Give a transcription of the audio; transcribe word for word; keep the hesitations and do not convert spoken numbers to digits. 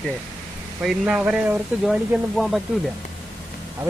അപ്പൊ ഇന്ന് അവരെ അവർക്ക് ജോലിക്കൊന്നും പോകാൻ പറ്റൂല.